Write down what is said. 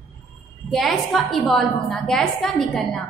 Gas का evolve होना, gas का निकलना।